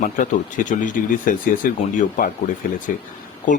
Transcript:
তাপমাত্রা তো 46 ডিগ্রি সেলসিয়াসের গণ্ডিও পার করে ফেলেছে।